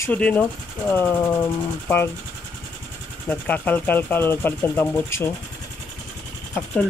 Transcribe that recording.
Din, no? Pag nagkakalkal ka o nagpalit ng tambutso. Actually,